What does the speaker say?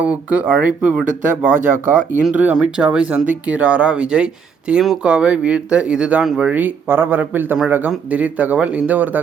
வுக்கு அழைப்பு விடுத்த பாஜக. இன்று அமித்ஷாவை சந்திக்கிறாரா விஜய்? திமுகவை வீழ்த்த இதுதான் வழி! பரபரப்பில் தமிழகம்! திடீர் தகவல். இந்த ஒரு.